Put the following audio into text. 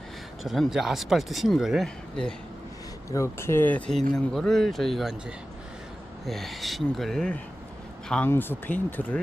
저런 이제 아스팔트 싱글, 예, 이렇게 돼 있는 거를 저희가 이제, 예, 싱글 방수 페인트를.